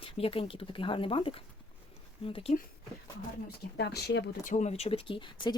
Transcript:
М'якенький тут такий гарний бантик. Ну, такі гарнюські. Так, ще будуть гумові чобітки. Це